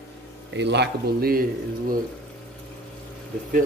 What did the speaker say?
A lockable lid is what the